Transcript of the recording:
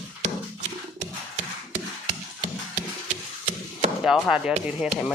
เดี๋ยวค่ะ เดี๋ยวจืดเฮ็ดให้